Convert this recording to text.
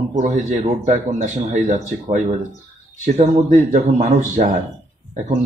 হয়ে যে রোডটা এখন ন্যাশনাল হাইওয়ে যাচ্ছে খোয়াই বাজার, সেটার মধ্যে যখন মানুষ যায়, এখন।